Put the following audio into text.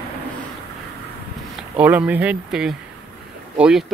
Hola mi gente, hoy estoy